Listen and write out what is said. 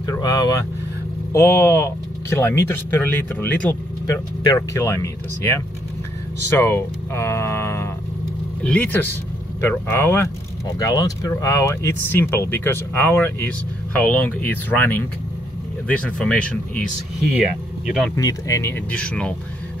Per hour, or kilometers per liter, little per kilometers, yeah. So liters per hour or gallons per hour, it's simple because hour is how long it's running. This information is here. You don't need any additional.